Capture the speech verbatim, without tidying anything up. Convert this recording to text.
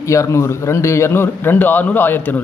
இரநூறு, ரெண்டு இரநூறு, ரெண்டு அறுநூறு, ஆயிரத்தி இரநூறு.